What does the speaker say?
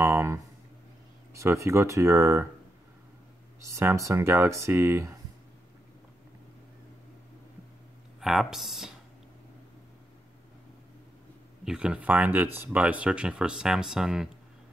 So if you go to your Samsung Galaxy apps, you can find it by searching for Samsung.